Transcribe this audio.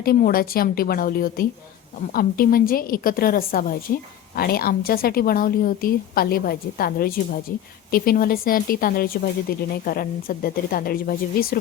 मोडाची आमटी बनवली होती. आमटी म्हणजे एकत्र रस्सा भाजी. आणि आमच्यासाठी बनवली होती पालेभाजी, तांदळाची भाजी. टिफिनवाल्यासाठी तांदळाची भाजी दिली नाही, कारण सध्या तरी तांदळाची भाजी 20.